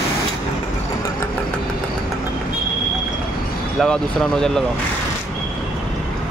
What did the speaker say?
लगाओ दूसरा नोजल लगाओ।